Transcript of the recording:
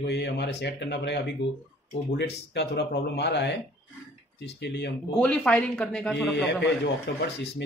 ये हमारे सेट करना पड़ेगा। अभी वो बुलेट्स का थोड़ा प्रॉब्लम आ रहा है, इसके लिए हमको गोली फायरिंग करने का थोड़ा प्रॉब्लम है जो ऑक्टोपस, इसमें।